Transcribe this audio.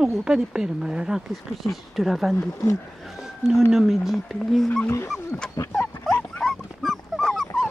On voit pas des pelles, mais là, qu'est-ce que c'est cette lavande qui? Non, non, mais dis.